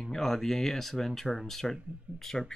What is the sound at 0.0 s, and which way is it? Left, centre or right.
Speech, centre.